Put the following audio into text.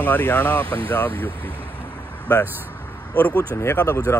Haryana, Punjab, UP, बस, और कुछ नहीं। एक आधा गुजरात।